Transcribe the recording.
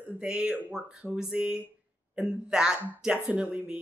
They were cozy, and that definitely